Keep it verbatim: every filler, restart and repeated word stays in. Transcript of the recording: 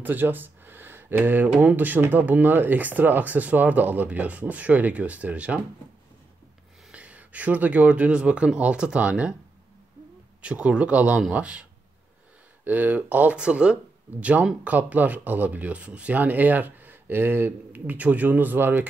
Anlatacağız. Ee, onun dışında bunlara ekstra aksesuar da alabiliyorsunuz. Şöyle göstereceğim. Şurada gördüğünüz bakın altı tane çukurluk alan var. Ee, altılı cam kaplar alabiliyorsunuz. Yani eğer e, bir çocuğunuz var ve